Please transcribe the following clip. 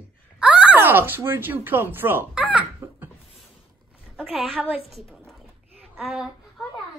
Oh! Fox, where'd you come from? Ah! Okay, how about keep on going? Hold on.